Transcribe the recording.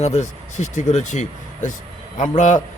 বাংলাদেশ সৃষ্টি করেছি। আমরা।